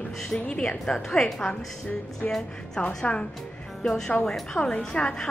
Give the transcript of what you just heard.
11点的退房时间，早上又稍微泡了一下汤。